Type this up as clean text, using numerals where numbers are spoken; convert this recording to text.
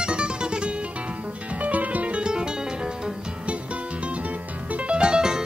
(no speech)